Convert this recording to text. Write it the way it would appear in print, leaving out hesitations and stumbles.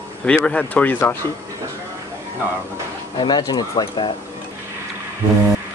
Have you ever had torizashi? No, I don't think. I imagine it's like that.